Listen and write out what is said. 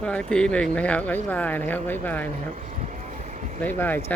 มาทีหนึ่งนะครับบ๊ายบายนะครับบ๊ายบายนะครับ บ๊ายบายจ้า